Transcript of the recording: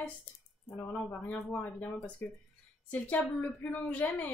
Alors là, on va rien voir évidemment parce que c'est le câble le plus long que j'ai, mais